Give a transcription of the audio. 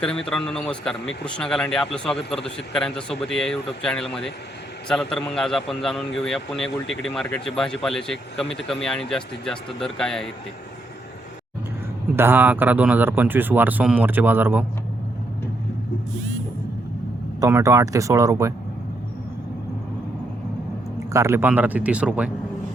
शेतकरी मित्रांनो, नमस्कार. मी कृष्णा गालांडे आपलं स्वागत करतो शेतकऱ्यांच्या सोबत या यूट्यूब चॅनलमध्ये. चला तर मग आज आपण जाणून घेऊया पुणे गुलटेकडी मार्केटचे भाजीपाल्याचे कमीत कमी आणि जास्तीत जास्त दर काय आहेत ते. 10/11/2025, वार सोमवारचे बाजारभाव. टोमॅटो 8 ते 16 रुपये, कारले 15 ते 30 रुपये.